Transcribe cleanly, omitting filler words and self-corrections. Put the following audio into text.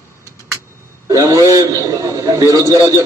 त्यामुळे बेरोजगाराच्या.